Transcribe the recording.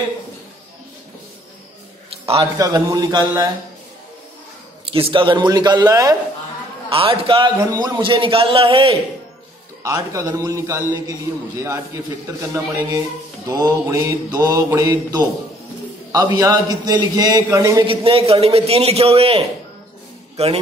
8 का घनमूल निकालना है। किसका घनमूल निकालना है? 8 का घनमूल मुझे निकालना है। तो 8 का घनमूल निकालने के लिए मुझे 8 के फैक्टर करना पड़ेंगे, 2 गुणित 2 गुणित 2। अब यहां कितने लिखे हैं? करणी में कितने? करणी में 3 लिखे हुए हैं। करणी।